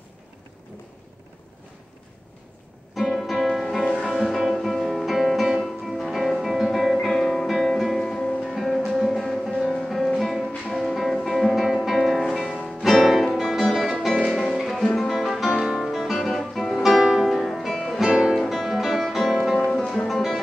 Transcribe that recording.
(no speech)